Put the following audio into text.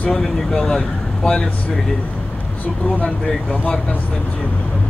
Семин Николай, Палец Сергей, Супрун Андрей, Комар Константин.